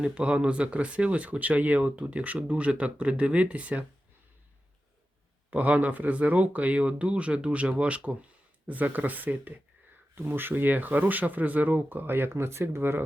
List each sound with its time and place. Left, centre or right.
0.0 s speech: right
5.5 s speech: right